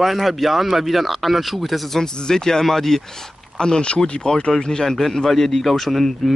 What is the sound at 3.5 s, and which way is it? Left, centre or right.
Speech, centre.